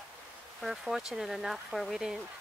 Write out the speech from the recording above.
We're fortunate enough where we didn't